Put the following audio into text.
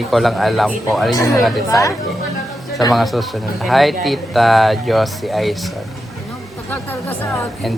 Ko lang alam kung ano yung mga detalye sa mga susunod. Hi, Tita Josie Aison. And